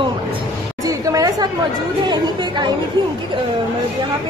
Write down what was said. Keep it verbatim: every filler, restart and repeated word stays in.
Much. जी, तो मेरे साथ मौजूद है यहीं पे एक आई हुई थी, उनकी मतलब यहाँ पे।